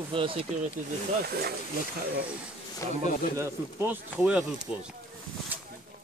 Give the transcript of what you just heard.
Sécurité de charge في ال poste، خويا في ال poste.